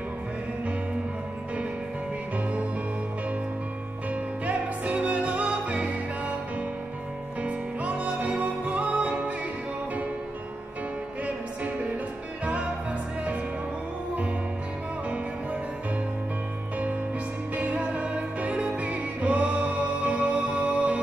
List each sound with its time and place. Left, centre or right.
4.1 s music: right
7.4 s music: right
11.2 s music: right
17.6 s music: right